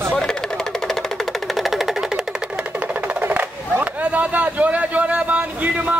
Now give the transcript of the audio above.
এ দাদা, জোরে জোরে বান গিড়।